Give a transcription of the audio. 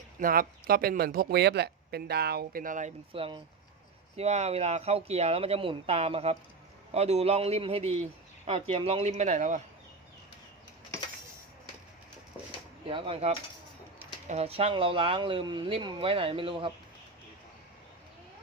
นะครับ ก็เป็นเหมือนพวกเวฟแหละ เป็นดาวเป็นอะไรเป็นเฟือง ที่ว่าเวลาเข้าเกียร์แล้วมันจะหมุนตามอะครับ ก็ดูร่องริมให้ดีอ้าวเจมส์ร่องริมไปไหนแล้ววะ เดี๋ยวก่อนครับ ช่างเราล้างลืมริมไว้ไหนไม่รู้ครับ